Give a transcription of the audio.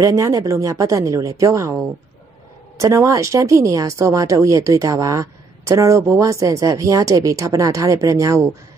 ဗရမ ्या နဲ့ဘယ်လိုများပတ်သက်နေလို့လဲပြောပါဦး။ကျွန်တော်ကရှမ်းပြည်နယ်ကစော်ပါတဦးရဲ့တွေ့တာပါ။ကျွန်တော်တို့ဘဝစံဆက်ဖျားတဲ့ပြီးဌာပနာထားတဲ့ဗရမ ्या ကို